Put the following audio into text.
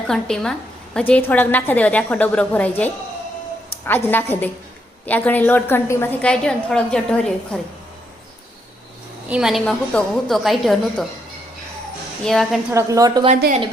ઘંટીમાં હજી થોડાક નાખી દેવા, ત્યાં આખો ડબરો ભરાઈ જાય. આજ નાખી દે. ત્યાં ઘણી લોટ ઘંટીમાંથી કાઢ્યો ને થોડોક જો ઢોર્યો ખરી. એમાં ને એમાં હું તો કાઢ્યો નહોતો. એવા કણ થોડોક લોટ બાંધે અને.